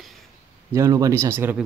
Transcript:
Jangan lupa di subscribe.